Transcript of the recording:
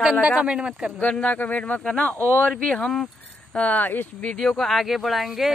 गंदा कमेंट मत करना, गंदा कमेंट मत करना। और भी हम इस वीडियो को आगे बढ़ाएंगे।